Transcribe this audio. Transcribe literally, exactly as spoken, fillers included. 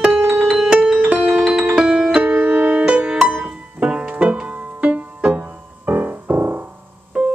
(no speech)